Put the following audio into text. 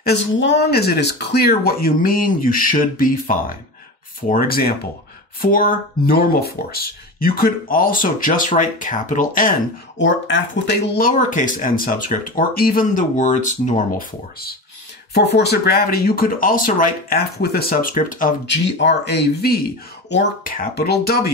As long as it is clear what you mean, you should be fine. For example, for normal force, you could also just write capital N or F with a lowercase n subscript, or even the words normal force. For force of gravity, you could also write F with a subscript of GRAV or capital W.